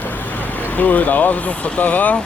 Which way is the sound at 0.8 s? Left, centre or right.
Left.